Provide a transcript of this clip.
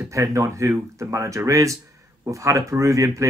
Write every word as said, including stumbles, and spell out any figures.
depending on who the manager is. We've had a Peruvian player.